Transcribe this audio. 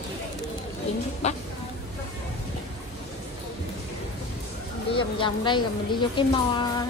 Biển nước Bắc. Mình đi vòng vòng đây rồi mình đi vô cái mall.